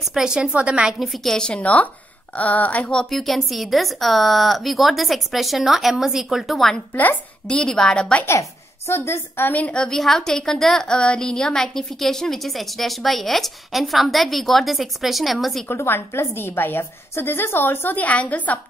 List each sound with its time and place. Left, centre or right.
0.0 s a woman's voice: centre
0.9 s a woman's voice: centre
3.0 s a woman's voice: centre
6.9 s speech: left
7.4 s a woman's voice: centre
8.3 s a woman's voice: left
9.5 s speech: centre
9.8 s a woman's voice: centre
15.7 s a woman's voice: left